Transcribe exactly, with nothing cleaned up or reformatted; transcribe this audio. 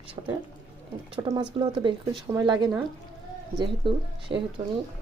সাথে। ছোটো মাছগুলো অত বেশি সময় লাগে না যেহেতু, সেহেতু আমি।